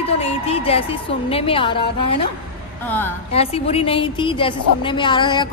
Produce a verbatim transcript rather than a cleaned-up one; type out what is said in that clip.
तो नहीं थी जैसी सुनने में आ रहा था, है ना? हाँ। ऐसी बुरी नहीं थी जैसी सुनने में आ रहा था।